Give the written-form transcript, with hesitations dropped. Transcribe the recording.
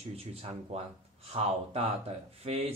去参观，好大的，非。